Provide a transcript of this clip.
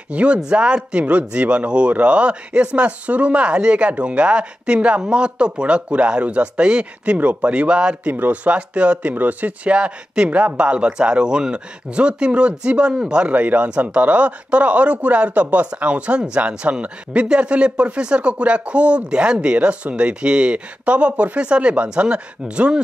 यो jar तिम्रो जीवन हो र यसमा सुरुमा हालिएका ढुङ्गा तिम्रा महत्त्वपूर्ण कुराहरू जस्तै तिम्रो परिवार, तिम्रो स्वास्थ्य, तिम्रो शिक्षा, तिम्रा बालबच्चाहरू हुन् जो तिम्रो जीवनभर रहिरहन्छन्। तर अरू कुराहरू त बस आउँछन् जान्छन्। विद्यार्थीहरूले प्रोफेसरको कुरा खुब ध्यान दिएर सुन्दै थिए। तब प्रोफेसरले भन्छन्, जुन